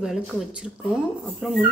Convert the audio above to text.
விளக்கு வச்சுருக்கோம். அப்புறம்.